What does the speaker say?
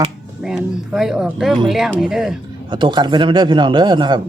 แม่นคอยออกเด้อมื้อแลงนี่เด้อ เอาตัวกันไปนำเด้อพี่น้องเด้อนะครับ